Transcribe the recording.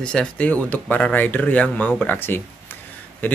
Safety untuk para rider yang mau beraksi. Jadi